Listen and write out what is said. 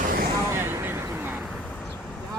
เนี่ยอยู่นี่แหละเพิ่งมา